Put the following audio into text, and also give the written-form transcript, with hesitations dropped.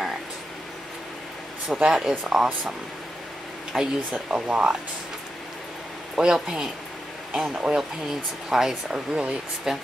So that is awesome. I use it a lot. Oil paint and oil painting supplies are really expensive.